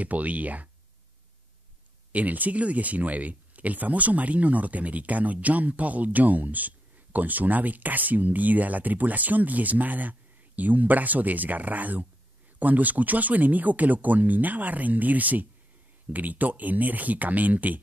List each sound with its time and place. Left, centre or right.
0.0 s speech: right
2.1 s speech: right